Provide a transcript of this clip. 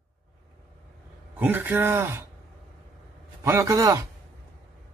공격해라! 반격하다!